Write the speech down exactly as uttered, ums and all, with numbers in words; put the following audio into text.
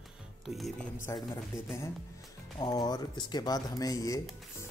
तो ये भी हम साइड में रख देते हैं। और इसके बाद हमें ये।